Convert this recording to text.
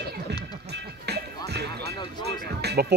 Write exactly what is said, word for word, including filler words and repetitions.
Before.